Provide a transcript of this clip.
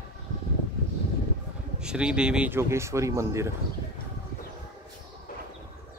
श्रीदेवी जोगेश्वरी मंदिर.